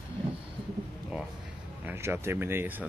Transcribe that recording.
Ó, já terminei essa.